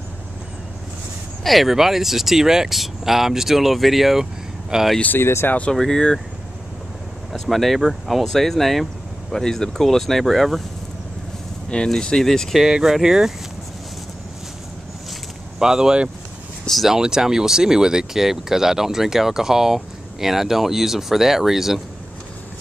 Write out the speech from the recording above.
Hey everybody, this is T-Rex. I'm just doing a little video. You see this house over here? That's my neighbor. I won't say his name, but he's the coolest neighbor ever. And you see this keg right here? By the way, this is the only time you will see me with a keg because I don't drink alcohol and I don't use them for that reason.